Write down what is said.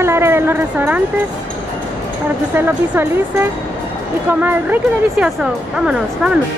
El área de los restaurantes para que usted lo visualice y coma el rico y delicioso. Vámonos, vámonos.